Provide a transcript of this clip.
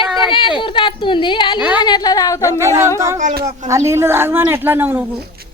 దురద వస్తుంది. ఆ నీళ్ళని ఎట్లా తాగుతాం మేము? ఆ నీళ్ళు తాగమని ఎట్లా అన్నావు నువ్వు?